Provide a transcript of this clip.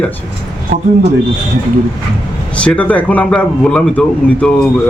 আছে। কতদিন ধরে এই ব্যবসার সাথে জড়িত? সেটা তো এখন আমরা বললামই তো, উনি তো।